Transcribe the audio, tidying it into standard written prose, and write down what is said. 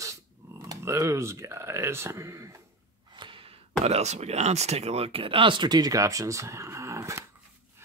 Those guys. What else we got? Let's take a look at strategic options.